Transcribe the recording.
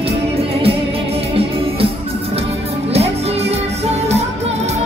Les diré solo.